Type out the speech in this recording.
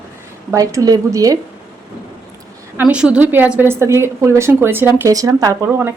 বা একটু লেবু দিয়ে। আমি শুধুই পেঁয়াজ বেরেস্তা দিয়ে পরিবেশন করেছিলাম, খেয়েছিলাম, তারপরেও অনেক।